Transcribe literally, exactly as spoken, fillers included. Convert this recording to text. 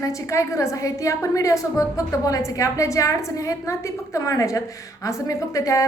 काय गरज आहे ती आपण मीडियासोबत फक्त बोलायचं की आपल्या ज्या अडचणी आहेत ना ती फक्त मांडायच्यात. असं मी फक्त त्या.